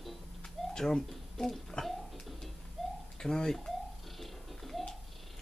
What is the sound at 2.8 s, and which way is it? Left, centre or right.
Bird, centre.